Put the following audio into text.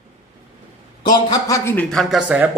กองทัพภาคที่ 1ทันกระแส